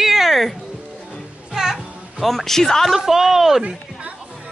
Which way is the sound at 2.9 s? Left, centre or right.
Centre.